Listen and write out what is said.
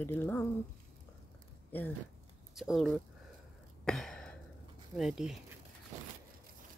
Long. Yeah, it's all ready.